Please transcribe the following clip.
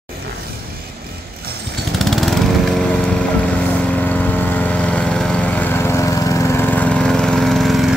(no speech)